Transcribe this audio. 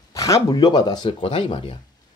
다 물려받았을 거다 이 말이야.